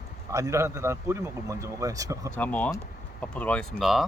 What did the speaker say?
아니라는데 난 꼬리목을 먼저 먹어야죠. 자, 한번 맛보도록 하겠습니다.